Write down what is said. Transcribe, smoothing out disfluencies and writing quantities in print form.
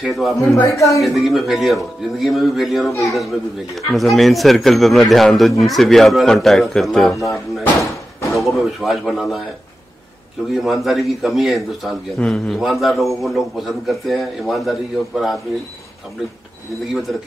तो आप जिंदगी में फेलियर हो, जिंदगी में भी फेलियर हो, बिजनेस में भी फेलियर हो। मतलब मेन सर्कल पे अपना ध्यान दो जिनसे भी आप कांटेक्ट करते हो। अपना अपने लोगों में विश्वास बनाना है, क्योंकि ईमानदारी की कमी है हिंदुस्तान के अंदर। ईमानदार लोगों को लोग पसंद करते हैं, ईमानदारी के ऊपर आदमी अपनी जिंदगी में तरक्की।